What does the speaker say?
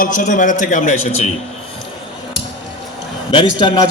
ছোটবেলা থেকে আমরা এসেছি। ব্যারিস্টার।